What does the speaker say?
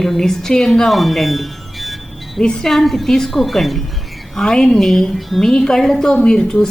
నిశ్చయంగా ఉండండి. విశ్రాంతి తీసుకోకండి. ఆయన్ని మీ కళ్ళతో మీరు.